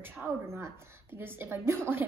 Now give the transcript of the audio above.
Child or not, because if I don't let